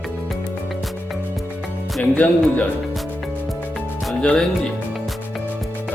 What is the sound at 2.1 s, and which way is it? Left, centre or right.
Music, left.